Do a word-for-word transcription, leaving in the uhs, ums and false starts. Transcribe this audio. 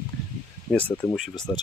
Niestety musi wystarczyć.